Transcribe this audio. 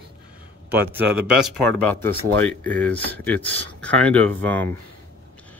But the best part about this light is it's kind of